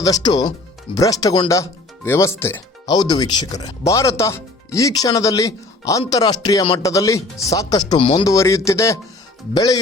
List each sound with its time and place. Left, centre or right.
0.0 s speech: centre